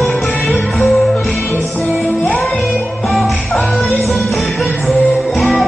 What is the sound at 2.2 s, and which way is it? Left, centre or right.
Music, left.